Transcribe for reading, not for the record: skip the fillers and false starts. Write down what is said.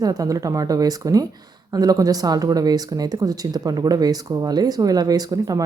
తర్వాత అందులో టమాటో వేసుకుని అందులో కొంచెం సాల్ట్ కూడా వేసుకుని అయితే కొంచెం చింతపండు కూడా వేసుకోవాలి. సో ఇలా వేసుకుని టమాటో.